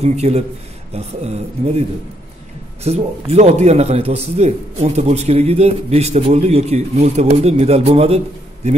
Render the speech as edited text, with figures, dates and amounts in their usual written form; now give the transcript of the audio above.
Kun kelib, nima deydi? Siz juda oddiy anaqani aytyapsizda, 10 ta bo'lishi kerak edi, 5 ta bo'ldi yoki 0 ta bo'ldi, medal bo'lmadi. Demak.